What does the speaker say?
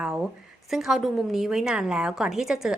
ซึ่งเขาดูมุมนี้ไว้นานแล้วก่อนที่จะเจอ